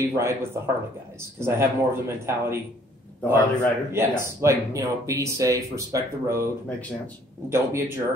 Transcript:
Ride with the Harley guys because I have more of the mentality. The Harley rider? Yes. Yeah. Like, you know, be safe, respect the road. Makes sense. Don't be a jerk.